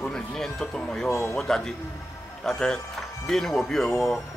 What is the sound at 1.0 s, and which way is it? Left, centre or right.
Speech, left.